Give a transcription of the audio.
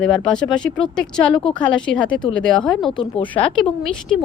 দেওয়ার পাশাপাশি প্রত্যেক চালক ও খালাসির হাতে তুলে দেওয়া হয় নতুন পোশাক এবং মিষ্টি।